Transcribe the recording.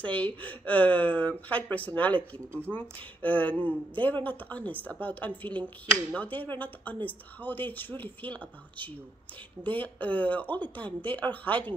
Say hide personality. They were not honest about I'm feeling here, you know, they were not honest how they truly feel about you. They all the time they are hiding.